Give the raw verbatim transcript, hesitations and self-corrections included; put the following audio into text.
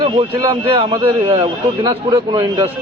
বলছিলাম যে আমাদের উত্তর দিনাজপুরে কোনো ইন্ডাস্ট্রি।